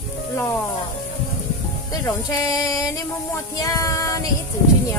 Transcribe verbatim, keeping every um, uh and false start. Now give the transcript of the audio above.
Lò. Tôi rộng xe nên mua mua thia nên ít chữ.